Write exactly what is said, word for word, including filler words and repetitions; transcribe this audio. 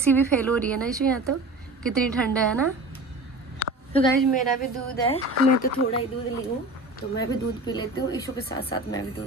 भी फेल हो रही है ना ईशु, यहाँ तो कितनी ठंड है ना। तो गाइस मेरा भी दूध है, मैं तो थोड़ा ही दूध ली हूँ, तो मैं भी दूध पी लेती हूँ ईशु के साथ साथ मैं भी दूध।